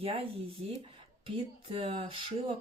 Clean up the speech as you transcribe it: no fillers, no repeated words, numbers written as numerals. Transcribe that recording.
Я її підшила.